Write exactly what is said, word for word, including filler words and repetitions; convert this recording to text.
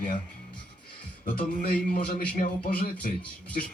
No to my im możemy śmiało pożyczyć. Przecież